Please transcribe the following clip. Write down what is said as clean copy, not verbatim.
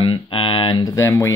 And then we